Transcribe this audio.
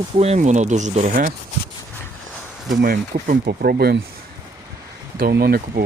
Купуємо, воно дуже дороге. Думаємо, купимо, попробуємо. Давно не купували.